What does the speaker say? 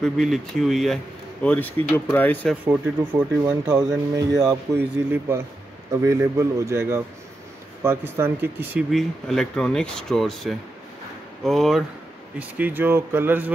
पे भी लिखी हुई है। और इसकी जो प्राइस है 40 to 41,000 में ये आपको इजीली अवेलेबल हो जाएगा पाकिस्तान के किसी भी इलेक्ट्रॉनिक स्टोर से। और इसकी जो कलर्स।